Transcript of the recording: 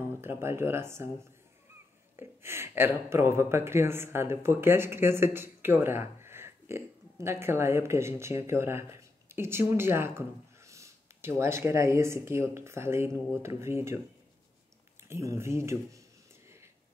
O trabalho de oração. Era prova para a criançada, porque as crianças tinham que orar. Naquela época a gente tinha que orar. E tinha um diácono, que eu acho que era esse que eu falei no outro vídeo, em um vídeo.